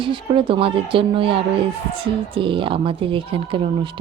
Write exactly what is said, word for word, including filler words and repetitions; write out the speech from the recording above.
বিশেষ করে তোমাদের জন্যই আরও এসেছি যে আমাদের এখানকার অনুষ্ঠান।